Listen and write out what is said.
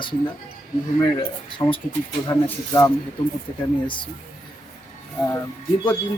বাসিন্দা, বীরভূমের সাংস্কৃতিক প্রধান একটি গ্রাম হেতমপুর থেকে আমি এসেছি। দীর্ঘদিন।